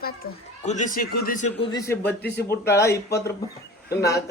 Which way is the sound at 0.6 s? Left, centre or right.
Centre.